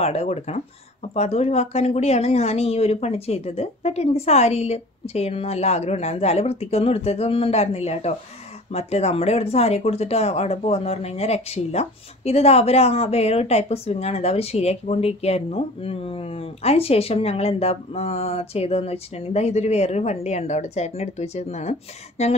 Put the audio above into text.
വാടക കൊടുക്കണം. അപ്പോൾ അത് ഒഴിവാക്കാനും കൂടിയാണ് ഞാൻ ഈ ഒരു പണി ചെയ്തത്. ബട്ട് എനിക്ക് സാരിയിൽ ചെയ്യണമെന്ന് നല്ല ആഗ്രഹം ഉണ്ടായിരുന്നു. സാരി വൃത്തിക്കൊന്നും എടുത്തതൊന്നും ഉണ്ടായിരുന്നില്ല കേട്ടോ. മറ്റേ നമ്മുടെ ഇവിടുത്തെ സാരിയൊക്കെ കൊടുത്തിട്ട് അവിടെ പോകാന്ന് പറഞ്ഞു കഴിഞ്ഞാൽ രക്ഷയില്ല. ഇത് അവർ ആ വേറൊരു ടൈപ്പ് സ്വിങ്ങാണ്, ഇത് അവർ ശരിയാക്കിക്കൊണ്ടിരിക്കുകയായിരുന്നു. അതിനുശേഷം ഞങ്ങൾ എന്താ ചെയ്തതെന്ന് വെച്ചിട്ടുണ്ടെങ്കിൽ, ഇതൊരു വേറൊരു വണ്ടിയുണ്ട് അവിടെ ചേട്ടൻ എടുത്തു വെച്ചിരുന്നതാണ്. ഞങ്ങൾ.